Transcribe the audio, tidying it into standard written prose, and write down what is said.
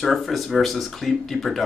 Surface versus deeper down.